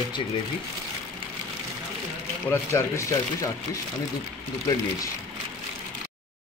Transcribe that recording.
হচ্ছে গ্রেভি। ওরা 4 piece 4 piece 8 piece, আমি দু প্লেট নিয়েছি।